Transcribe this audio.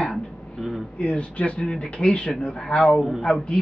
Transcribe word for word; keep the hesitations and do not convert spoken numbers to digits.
Mm-hmm. is just an indication of how, Mm-hmm. how deep.